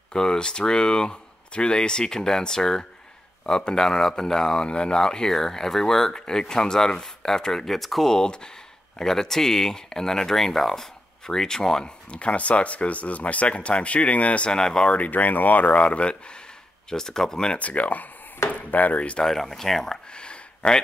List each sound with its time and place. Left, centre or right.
0.1 s speech: centre
4.6 s speech: left; by 8.1 s centre
8.1 s speech: centre
12.1 s speech: left
14.5 s speech: centre
15.0 s speech: left
16.9 s speech: centre
17.5 s speech: left
19.2 s speech: centre
20.1 s a sound: left